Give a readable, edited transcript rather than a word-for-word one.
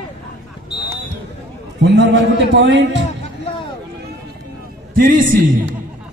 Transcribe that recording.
ପୁନର୍ବାର ଗୋଟେ ପଏଣ୍ଟ 30।